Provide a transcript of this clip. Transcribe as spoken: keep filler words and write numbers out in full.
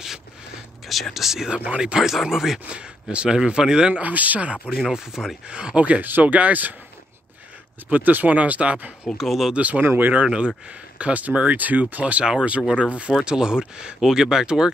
Guess you had to see the Monty Python movie. It's not even funny then. Oh, shut up. What do you know for funny? Okay, so guys, let's put this one on stop. We'll go load this one and wait our another customary two plus hours or whatever for it to load. We'll get back to work.